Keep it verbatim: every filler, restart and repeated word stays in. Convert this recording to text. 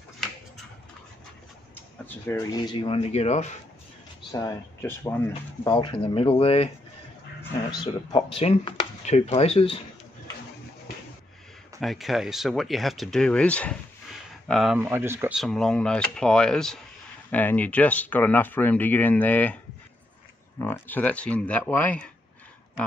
That's a very easy one to get off. So just one bolt in the middle there, and it sort of pops in two places. Okay, so what you have to do is, um, I just got some long nose pliers, and you just got enough room to get in there. Right, so that's in that way.